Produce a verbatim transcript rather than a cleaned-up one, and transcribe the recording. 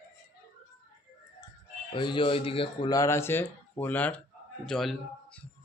ওই যে ওইদিকে কুলার আছে, কুলার জল।